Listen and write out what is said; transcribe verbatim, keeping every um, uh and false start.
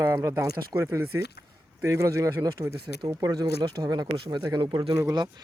আমরা ধান চাষ করে ফেলেছি, তো এইগুলো জমি আসলে নষ্ট হইতেছে। তো উপরের জমিগুলো নষ্ট হবে না কোনো সময়। দেখেন উপরের জমিগুলো।